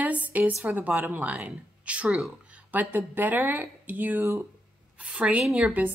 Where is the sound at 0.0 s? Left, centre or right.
Right.